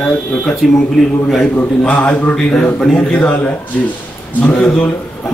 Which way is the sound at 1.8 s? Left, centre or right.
Left.